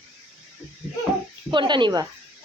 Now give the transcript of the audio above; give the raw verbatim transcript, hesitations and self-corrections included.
কোনটা নিবা?